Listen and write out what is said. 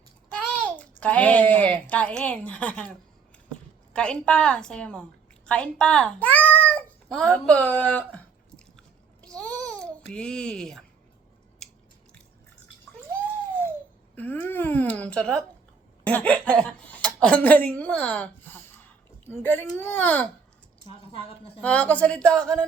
Kain. Eh. Kain. Kain pa, sa'yo mo. Kain pa. Opo. P. Sarap. Ang galing mo ah. Ang galing mo ah. Nakakasakap na sa Nakakasalita ka na.